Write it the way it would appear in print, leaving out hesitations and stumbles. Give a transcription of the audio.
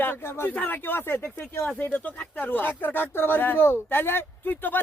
তুই ছাড়া কেউ আছে? দেখছে কেউ আছে? এটা তো কাকতারুয়া। কাকতার বাড়ি দিব। তাহলে তুই তো।